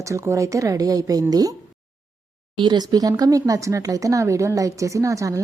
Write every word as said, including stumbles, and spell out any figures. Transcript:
బచ్చల కూర అయితే రెడీ అయిపోయింది. ఈ రెసిపీ కనుక మీకు నచ్చినట్లయితే నా వీడియోని లైక్ చేసి నా ఛానల్.